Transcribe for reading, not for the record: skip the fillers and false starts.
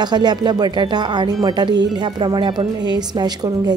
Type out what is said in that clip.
खाली आपला बटाटा आणि मटार येईल ह्याप्रमाणे आपण हे स्मॅश करून घ्यायचं.